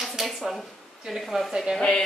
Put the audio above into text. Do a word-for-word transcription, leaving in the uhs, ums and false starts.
What's the next one? Do you want to come up and take over?